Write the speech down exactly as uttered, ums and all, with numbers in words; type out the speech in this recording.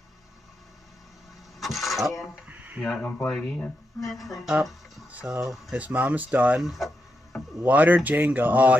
Up. You're not gonna play again? No, thank you. Up. So his mom is done. Water Jenga. Oh,